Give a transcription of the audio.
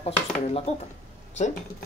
Para sostener la coca, ¿sí?